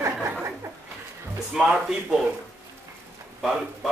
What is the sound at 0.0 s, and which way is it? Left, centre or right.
Chuckle, right.